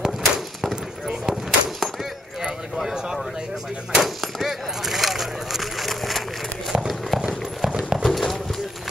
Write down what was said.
Yeah, you go like.